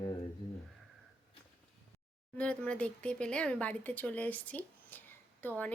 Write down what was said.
বন্ধুরা, তোমরা দেখতেই পেলে আমি বাড়িতে চলে এসেছি। তো অনেক।